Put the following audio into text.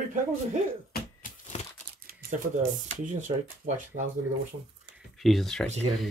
Every pack was a hit. Except for the Fusion Strike. Watch, that one's gonna be the worst one. Fusion Strike.